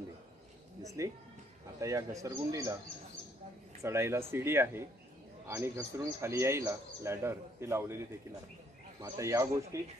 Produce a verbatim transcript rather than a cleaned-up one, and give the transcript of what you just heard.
दिसली. आता या घसरगुंडीला चढायला सीडी आहे आणि घसरून खाली यायला लॅडर ती लावलेली देखील आहे. मग आता या गोष्टी.